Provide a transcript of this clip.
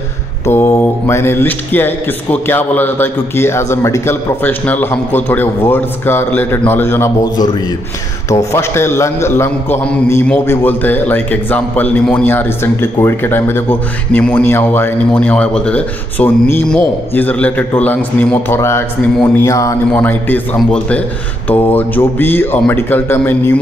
तो मैंने लिस्ट किया है किसको क्या बोला जाता है, क्योंकि as a medical professional हमको थोड़े वर्ड्स का रिलेटेड नॉलेज होना बहुत ज़रूरी है। तो फर्स्ट है लंग। लंग को हम नीमो भी बोलते हैं। Like example pneumonia, recently Covid के टाइम में देखो निमोनिया हुआ है, निमोनिया हुआ है बोलते थे। So pneumo is related to lungs, pneumothorax, pneumonia, pneumonitis हम बोलते हैं। तो जो भी मेडिकल टर्म है।